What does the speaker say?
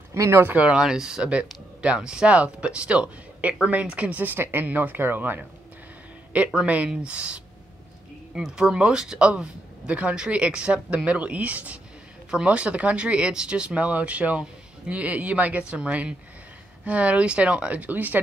I mean, North Carolina is a bit down south, but still, it remains consistent in North Carolina. It remains, for most of the country, except the Middle East, for most of the country, it's just mellow, chill. You might get some rain. At least I